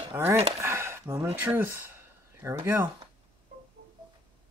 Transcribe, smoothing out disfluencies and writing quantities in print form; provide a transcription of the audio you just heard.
All right, moment of truth. Here we go.